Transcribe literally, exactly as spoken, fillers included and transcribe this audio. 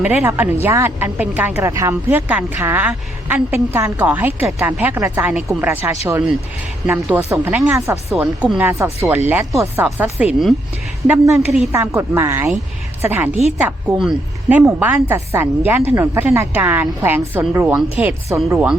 ไม่ได้รับอนุญาตอันเป็นการกระทำเพื่อการค้า อันเป็นการก่อให้เกิดการแพร่กระจายในกลุ่มประชาชนนำตัวส่งพนักงานสอบสวนกลุ่มงานสอบสวนและตรวจสอบทรัพย์สินดำเนินคดีตามกฎหมาย สถานที่จับกลุ่มในหมู่บ้านจัดสรรย่านถนนพัฒนาการ แขวงสวนหลวง เขตสวนหลวง